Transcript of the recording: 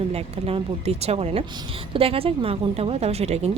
Black colour আমার পরতে ইচ্ছা করে না। তো দেখা যাক মা কোনটা বলে, তারপর সেটা কিন্তু।